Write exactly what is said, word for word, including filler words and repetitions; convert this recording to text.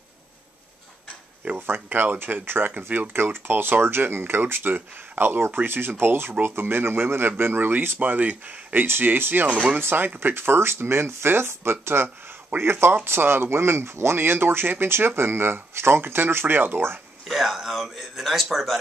Yeah, well, Franklin College head track and field coach Paul Sargent, and coach, the outdoor preseason polls for both the men and women have been released by the H C A C. On the women's side, you're picked first, the men fifth. But uh, what are your thoughts? Uh, the women won the indoor championship and uh, strong contenders for the outdoor. Yeah, um, the nice part about